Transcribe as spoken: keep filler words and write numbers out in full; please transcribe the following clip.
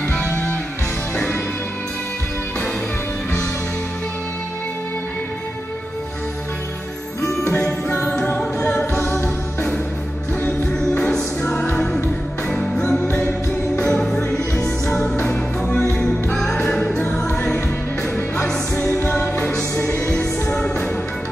We make our own heaven, clear through the sky, the making of reason for you and I. I sing of each season.